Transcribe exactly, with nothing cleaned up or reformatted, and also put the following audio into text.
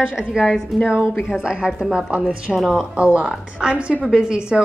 As you guys know, because I hype them up on this channel a lot. I'm super busy, so